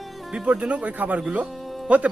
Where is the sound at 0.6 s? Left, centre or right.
Right.